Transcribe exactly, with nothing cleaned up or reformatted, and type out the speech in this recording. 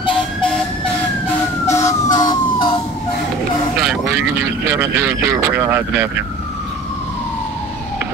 Sorry, well, you can use seven zero two Freehold Hudson Avenue.